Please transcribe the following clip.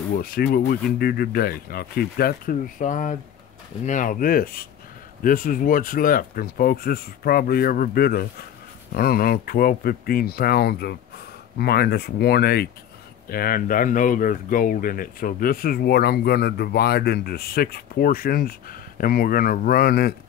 We'll see what we can do today. I'll keep that to the side. And now this is what's left. And folks, this is probably every bit of, I don't know, 12, 15 pounds of minus 1/8. And I know there's gold in it. So this is what I'm going to divide into 6 portions, and we're going to run it.